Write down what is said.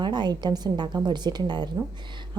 Items ഉണ്ടാക്കാൻ പഠിച്ചിട്ടുണ്ടായിരുന്നു.